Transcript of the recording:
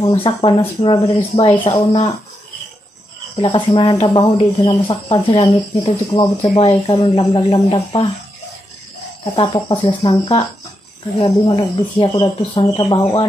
Kung nasakpan na sa Brothers Bay sa una, pila kasi man ang trabaho di na masakpan sila ngit-ngit sa kumabot sa bahay karon lamdag-lamdag pa. Katapok pa sila sa nangka. Kagabi man nagbisiya ko dadto sa trabahoan.